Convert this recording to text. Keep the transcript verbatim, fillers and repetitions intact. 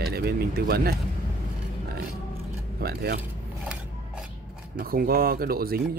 Để bên mình tư vấn này. Đấy, các bạn thấy không? Nó không có cái độ dính.